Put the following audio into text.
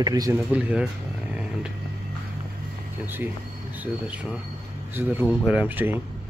Reasonable here, and you can see this is the restaurant, this is the room where I'm staying.